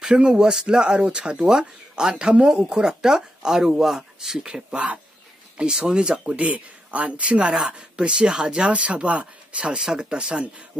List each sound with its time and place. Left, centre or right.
0.0 s speech: centre
4.7 s speech: right